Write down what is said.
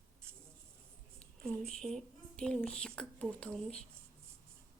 Bir şey değilmiş. Yıkık portalmış.